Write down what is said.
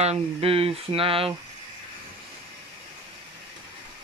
Booth now.